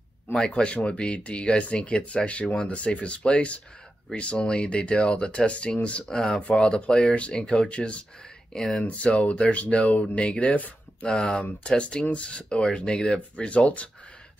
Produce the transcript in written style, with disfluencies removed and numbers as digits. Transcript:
My question would be, do you guys think it's actually one of the safest place? Recently, they did all the testings for all the players and coaches, and so there's no negative testings or negative results.